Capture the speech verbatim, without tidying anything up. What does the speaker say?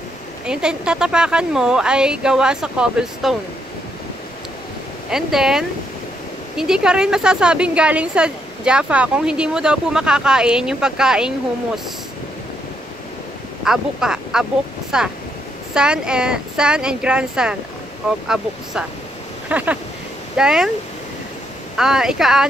Yung tatapakan mo ay gawa sa cobblestone. And then, hindi ka rin masasabing galing sa Jaffa kung hindi mo daw po makakain yung pagkaing hummus. Abuka, abuksa. Son and, son and grandson of Abuksa. Then, uh, ika.